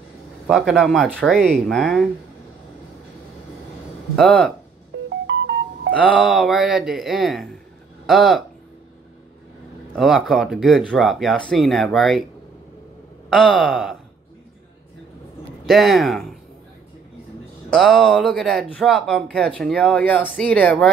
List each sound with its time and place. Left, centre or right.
0.5 s speech: centre
4.2 s speech: centre
4.9 s music: right
5.9 s speech: centre
9.9 s speech: centre
13.3 s speech: centre
15.6 s speech: centre
17.6 s speech: centre